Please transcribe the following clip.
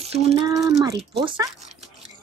Es una mariposa.